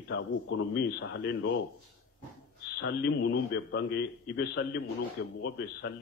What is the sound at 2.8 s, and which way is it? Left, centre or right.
Speech, left.